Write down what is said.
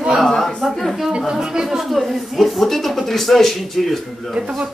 Во-первых, я вам хочу сказать, что здесь... Вот это потрясающе интересно для нас. Это вот.